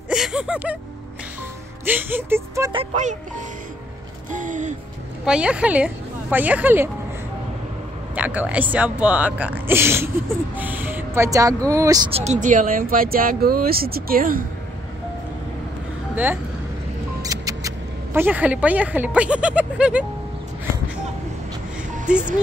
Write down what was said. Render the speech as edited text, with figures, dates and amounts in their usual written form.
Ты что такое? Поехали? Поехали? Такая собака. Потягушечки делаем, потягушечки. Да? Поехали, поехали, поехали. Ты